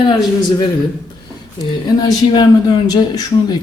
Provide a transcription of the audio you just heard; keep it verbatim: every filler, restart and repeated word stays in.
Enerjimizi verelim. Ee, enerjiyi vermeden önce şunu da